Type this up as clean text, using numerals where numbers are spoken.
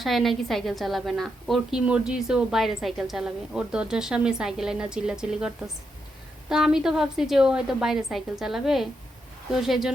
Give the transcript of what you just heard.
বাসায় নাকি সাইকেল চালাবে না, ওর কি মর্জি ও বাইরে সাইকেল চালাবে। ওর দরজার সামনে সাইকেল না চিল্লাচিল্লি করতেছে। তো আমি তো ভাবছি যে ও হয়তো বাইরে সাইকেল চালাবে, তো সেজন্য।